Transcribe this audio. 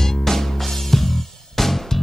(no speech)